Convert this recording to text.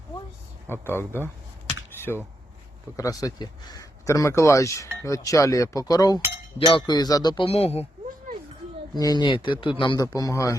Ось. Отак, да? Все, по красоті. Віктор Миколаївич отчалює по коров. Дякую за допомогу. Ні, ти тут нам допомагаєш.